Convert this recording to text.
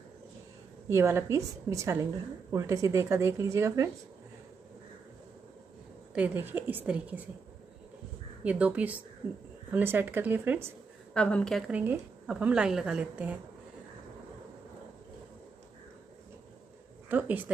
ये वाला पीस बिछा लेंगे। उल्टे सीधे का देख लीजिएगा फ्रेंड्स। तो ये देखिए इस तरीके से ये दो पीस हमने सेट कर लिए फ्रेंड्स। अब हम क्या करेंगे, अब हम लाइन लगा लेते हैं। तो इस